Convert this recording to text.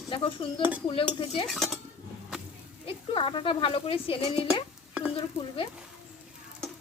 দেখো সুন্দর ফুলে উঠেছে। একটু আটাটা ভালো করে সেনে নিলে সুন্দর ফুলবে।